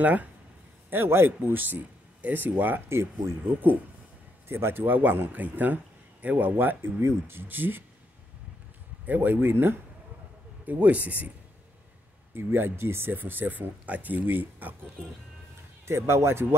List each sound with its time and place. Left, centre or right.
0.0 s speech: right
0.8 s a man's voice: right
4.5 s speech: right
9.0 s speech: right
10.7 s speech: right
12.4 s speech: right
15.8 s speech: right